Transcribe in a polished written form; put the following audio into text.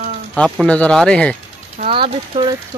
आपको नजर आ रहे हैं? हाँ, अभी थोड़े।